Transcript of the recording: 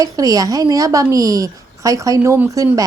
เกลี่ยให้เนื้อบะหมี่ค่อยๆนุ่มขึ้นแบ